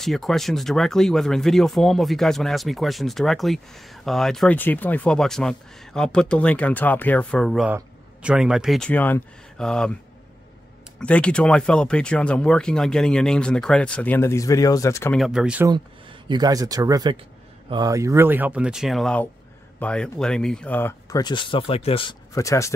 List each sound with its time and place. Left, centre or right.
0.0 s speech: centre
11.0 s speech: centre
15.1 s speech: centre
15.7 s speech: centre